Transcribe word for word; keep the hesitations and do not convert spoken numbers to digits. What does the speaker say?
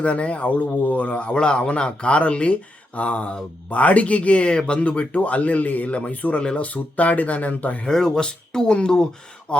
ಅವಳು ಅವಳ ಅವನ ಕಾರಲ್ಲಿ ಆ, ಬಾಡಿಗೆಗೆ ಬಂದು ಬಿಟ್ಟು ಅಲ್ಲಲ್ಲಿ ಎಲ್ಲ ಮೈಸೂರಲ್ಲೆಲ್ಲ ಸುತ್ತಾಡಿದಾನೆ ಅಂತ ಹೇಳುವಷ್ಟು ಒಂದು.